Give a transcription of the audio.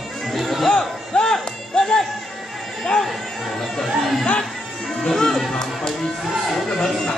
หลังจากที่ ยกที่ผ่านไปมีเสียวๆกันทั้งสนาม